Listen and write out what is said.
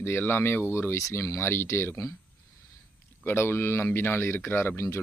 இது எல்லாமே ஒவ்வொரு வயசுலேயும் மாறிக்கிட்டே இருக்கும். கடவுள் நம்பினால் இருக்கிறார் அப்படின்னு சொல்லி.